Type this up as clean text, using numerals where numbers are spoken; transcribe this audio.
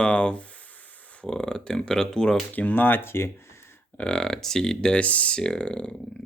Температура в кімнаті цій десь.